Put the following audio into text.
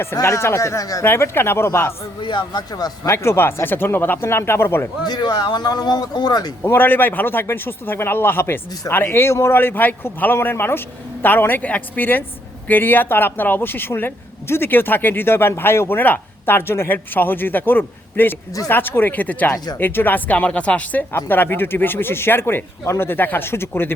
গাড়ি চালাতেন? হ্যাঁ। প্রাইভেট কার না বড় বাস? Micro bus. Micro bus. আচ্ছা, ধন্যবাদ। আপনার নামটা আবার বলেন। জি, আমার নাম হলো মোহাম্মদ ওমর আলী। ওমর আলী ভাই, ভালো থাকবেন, সুস্থ থাকবেন, আল্লাহ হাফেজ। জি, স্যার। আর এই ওমর আলী ভাই খুব ভালো মনের মানুষ, তার অনেক এক্সপিরিয়েন্স, কেরিয়ার তার আপনারা অবশ্যই শুনলেন। যদি কেউ থাকেন হৃদয়বান ভাই ও বোনেরা, তার জন্য হেল্প সহযোগিতা করুন প্লিজ। কাজ করে খেতে চায়, জি, স্যার। এর জন্য আজকে আমার কাছে আসছে। আপনারা ভিডিওটি বেশি বেশি শেয়ার করে অন্যদের দেখার সুযোগ করে দিবেন।